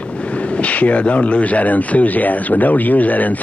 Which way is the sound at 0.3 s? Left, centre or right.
Left.